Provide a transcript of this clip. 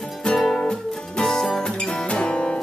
Yes, I